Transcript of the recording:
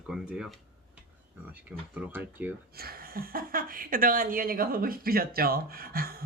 건데요. 맛있게 먹도록 할게요. 그동안 이현이가 보고 싶으셨죠?